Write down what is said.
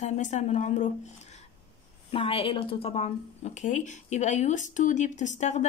الخامسة من عمره مع عائلته طبعا. Okay، يبقى used to دي بتستخدم.